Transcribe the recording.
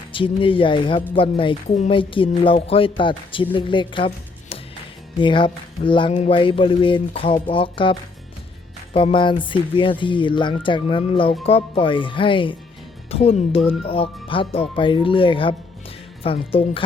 ชิ้นใหญ่ๆครับ วันไหนกุ้งไม่กินเราค่อยตัดชิ้นเล็กๆครับ นี่ครับลังไว้บริเวณขอบออกครับ ประมาณ 10 วินาที หลังจากนั้นเราก็ปล่อยให้ทุ่นโดนออกพัดออกไปเรื่อยๆครับ ฝั่งตรงข้าม